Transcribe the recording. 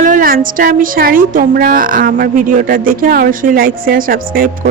লাঞ্চটা আমি সারি। তোমরা আমার ভিডিওটা দেখে অবশ্যই like, share, subscribe.